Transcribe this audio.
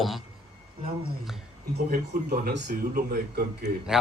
แล้วไง ผมเห็นคุณหย่อนหนังสือลงในกางเกง นะครับ